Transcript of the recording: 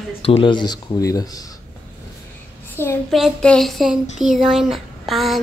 Tú las descubrirás. Siempre te he sentido en la panza.